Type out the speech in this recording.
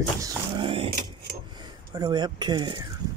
This way. What are we up to?